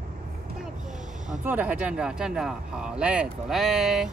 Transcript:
站着。啊，坐着还站着？站着。好嘞，走嘞。